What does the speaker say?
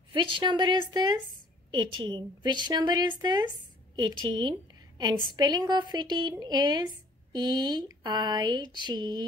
Which number is this? 18. Which number is this? 18. And spelling of 18 is E-I-G-H-T-E-E-N.